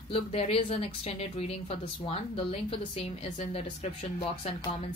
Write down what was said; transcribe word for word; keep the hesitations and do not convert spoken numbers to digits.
Look, there is an extended reading for this one. The link for the same is in the description box and comment.